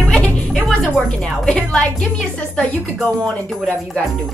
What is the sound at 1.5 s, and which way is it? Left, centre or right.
Speech, centre.